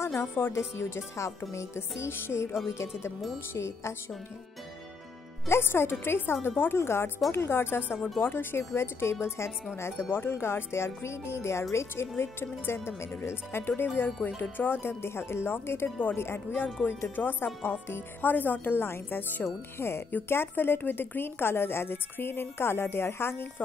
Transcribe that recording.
For this you just have to make the C shape, or we can say the moon shape as shown here. Let's try to trace out the bottle gourds. Bottle gourds are somewhat bottle-shaped vegetables, hence known as the bottle gourds. They are greeny, they are rich in vitamins and the minerals. And today we are going to draw them. They have elongated body and we are going to draw some of the horizontal lines as shown here. You can fill it with the green colors as it's green in color. They are hanging from